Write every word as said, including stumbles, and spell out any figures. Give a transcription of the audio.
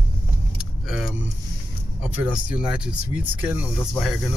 Ähm, ob wir das United Sweets kennen, und das war ja genau.